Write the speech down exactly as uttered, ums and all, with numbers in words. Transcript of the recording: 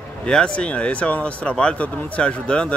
E é assim, esse é o nosso trabalho, todo mundo se ajudando.